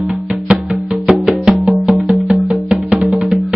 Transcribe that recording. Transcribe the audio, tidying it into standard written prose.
(no speech)